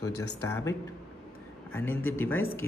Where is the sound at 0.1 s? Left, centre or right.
Left.